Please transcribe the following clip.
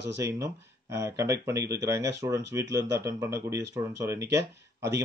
கிளாஸஸை இன்னும் கண்டக்ட் பண்ணிக்கிட்டு இருக்கிறாங்க. ஸ்டூடெண்ட்ஸ் வீட்டில் இருந்து அட்டன் பண்ணக்கூடிய ஸ்டூடெண்ட்ஸோட எண்ணிக்கை அதிகமாக.